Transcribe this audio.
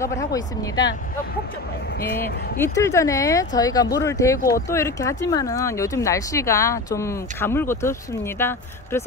작업을 하고 있습니다. 예, 이틀 전에 저희가 물을 대고 또 이렇게 하지만은 요즘 날씨가 좀 가물고 덥습니다. 그래서